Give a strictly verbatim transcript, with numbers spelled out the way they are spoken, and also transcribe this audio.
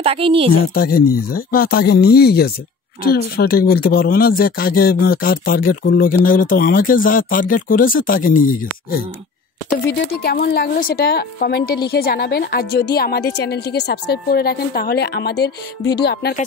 তাকেই নিয়ে যায়। হ্যাঁ, তাকে নিয়ে যায় বা তাকে নিয়েই গেছে। সঠিক বলতে পারবো না যে কাকে কার টার্গেট করলো কি না করলো, তো আমাকে যা টার্গেট করেছে তাকে নিয়ে গেছে। এই তো ভিডিওটি কেমন লাগলো সেটা কমেন্টে লিখে জানাবেন। আর যদি আমাদের চ্যানেলটিকে সাবস্ক্রাইব করে রাখেন তাহলে আমাদের ভিডিও আপনার কাছে।